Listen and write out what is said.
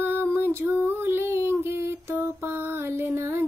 झूलेंगे तो पालना।